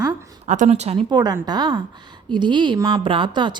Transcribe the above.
అతను చనిపోడంట. ఇది మా భ్రాత.